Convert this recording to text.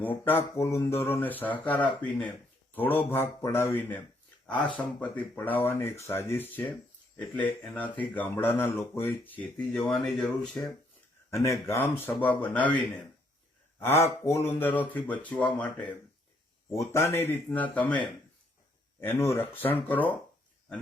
મોટા કોલુંદરોને સહકાર આપીને થોડો ભાગ પડાવીને આ સંપત્તિ પડાવવાની એક સાજિશ છે. એટલે એનાથી ગામડાના લોકોએ ચેતી જવાની જરૂર છે અને ગામ સભા બનાવીને આ કોલ ઉંદરોથી બચવા માટે પોતાની રીતના તમે એનું રક્ષણ કરો.